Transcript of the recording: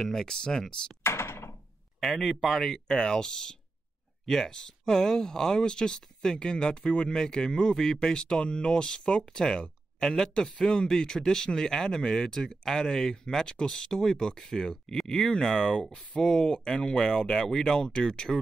Makes sense. Anybody else? Yes. Well, I was just thinking that we would make a movie based on Norse folktale and let the film be traditionally animated to add a magical storybook feel. You know full and well that we don't do 2D.